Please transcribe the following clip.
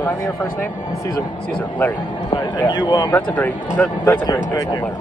Remind me your first name? Cesar. Cesar. Larry. Right, and you, Brett's a great baseball player.